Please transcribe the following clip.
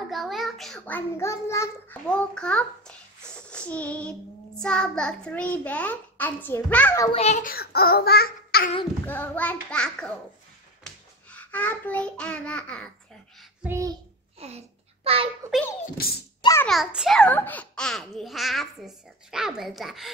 When Goldilocks woke up, she saw the three bears and she ran away over and went back home. Happily ever after. 3 and 5 weeks. Channel 2, and you have to subscribe with the.